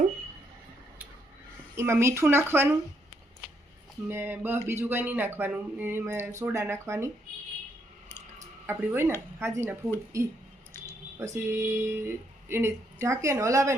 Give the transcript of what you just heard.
એમાં મીઠું નાખવાનું ને બસ, બીજું કંઈ નહીં નાખવાનું. એમાં સોડા નાખવાની, આપણી હોય ને હાજીના ફૂલ ઈ. પછી એને ઢાંકે ને હલાવે.